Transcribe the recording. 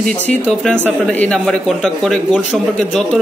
দিচ্ছি। তো ফ্রেন্ডস, আপনারা এই নাম্বারে কন্ট্যাক্ট করে গোল্ড সম্পর্কে যত